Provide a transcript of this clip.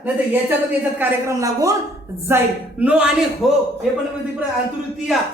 नाही तर याच्यात याच्यात कार्यक्रम लागून जाईल. नो आणि हो हे पण आणि तृतीया.